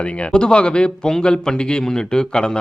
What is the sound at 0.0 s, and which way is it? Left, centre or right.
A man's voice, left.